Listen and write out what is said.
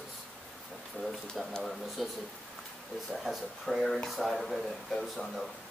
For those who don't know what a mezuzah is, it has a prayer inside of it, and it goes on the